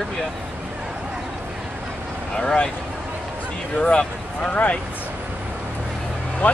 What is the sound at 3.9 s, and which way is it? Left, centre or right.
Speech, left.